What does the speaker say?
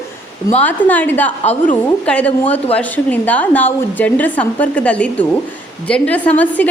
ಮಾತನಾಡಿದ ಅವರು, ಕಳೆದ 30 ವರ್ಷಗಳಿಂದ ನಾವು ಜನರ ಸಂಪರ್ಕದಲ್ಲಿದ್ದು ಜನರ ಸಮಸ್ಯೆಗಳ.